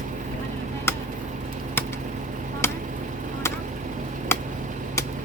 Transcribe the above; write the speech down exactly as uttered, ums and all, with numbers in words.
มาเดินได้เลย พอไหมพอเนาะ